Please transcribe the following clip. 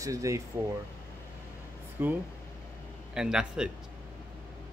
This is day 4 school, and that's it.